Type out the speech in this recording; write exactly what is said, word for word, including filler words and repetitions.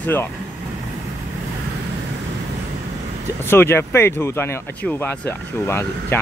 次哦，数节废土专用啊，七五八四啊，七五八四加。